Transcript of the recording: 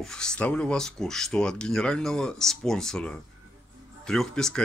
Ставлю вас в курс, что от генерального спонсора «Трех пескарей»